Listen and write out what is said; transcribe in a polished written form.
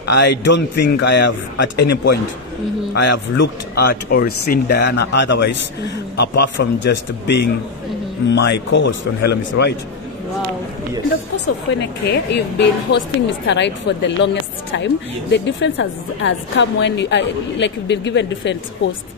I don't think I have at any point I have looked at or seen Diana otherwise, apart from just being my co-host on Hello Mr. Right. Wow. Yes. And of course, Ofweneke, you've been hosting Mr. Right for the longest time. Yes. The difference has come when you've been given different hosts.